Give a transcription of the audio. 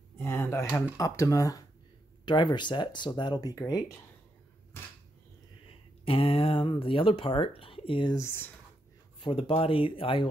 And I have an Optima driver set, so that'll be great. And the other part is for the body.